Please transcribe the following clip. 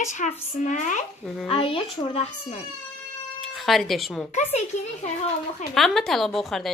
7 сумай, а ё 14 сумай. Хариде шумо? Касе ки нехарид, мо харидем. Ҳама талабо харидан.